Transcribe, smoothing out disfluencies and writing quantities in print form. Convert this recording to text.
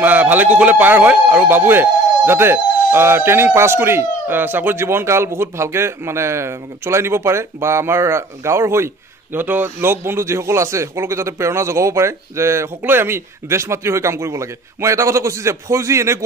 ভালে কুশলে পাৰ হয় আৰু বাবুৱে যাতে ট্ৰেইনিং পাছ কৰি চাকৰি জীৱনকাল বহুত ভালকৈ মানে চলাই নিব পাৰে বা আমাৰ গাঁৱৰ হৈ যিহেতু লগ বন্ধু যিসকল আছে সকলোকে যাতে প্ৰেৰণা জগাব পাৰে যে সকলোৱে আমি দেশ মাতৃ হৈ কাম কৰিব লাগে। মই এটা কথা কৈছোঁ যে ফৌজি এনেকুৱা।